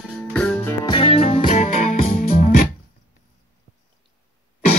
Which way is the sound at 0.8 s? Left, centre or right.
Left.